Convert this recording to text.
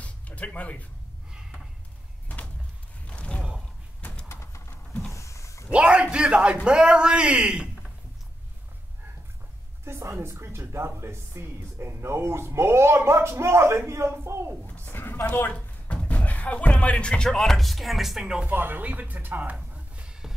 I take my leave. Why did I marry? This honest creature doubtless sees and knows more, much more than he unfolds. My lord, I would I might entreat your honor to scan this thing no farther. Leave it to time.